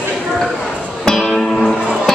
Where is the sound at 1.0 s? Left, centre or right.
Centre.